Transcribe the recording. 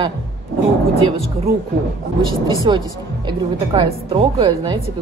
Руку, девушка, руку. Вы сейчас трясетесь. Я говорю, вы такая строгая, знаете, как